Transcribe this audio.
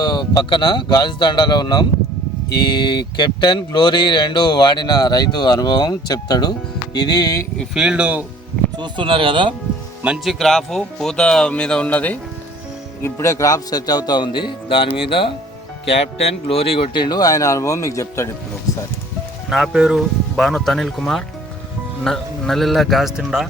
పక్కన గాజుతండాలో ఉన్నాం. ఈ కెప్టెన్ గ్లోరీ రెండు వాడిన రైతు అనుభవం చెప్తాడు. ఇది ఫీల్డ్ చూస్తున్నారు కదా, మంచి క్రాప్ పూత మీద ఉన్నది. ఇప్పుడే క్రాప్ సెట్ అవుతూ ఉంది. దాని మీద కెప్టెన్ గ్లోరీ కొట్టిండు. ఆయన అనుభవం మీకు చెప్తాడు ఇప్పుడు ఒకసారి. నా పేరు భాను తనిల్ కుమార్, నల్లెల్ల గాజుతండా.